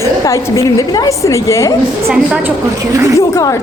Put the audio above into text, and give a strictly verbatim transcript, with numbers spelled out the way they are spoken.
Belki benimle binersin Ege. Senden daha çok korkuyorum. Yok artık.